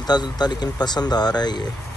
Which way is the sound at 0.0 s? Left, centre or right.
Centre.